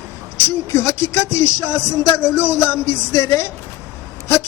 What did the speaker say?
Çünkü hakikat inşasında rolü olan bizlere.